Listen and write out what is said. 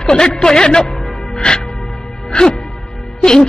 కోలేకపోయాను. ఏం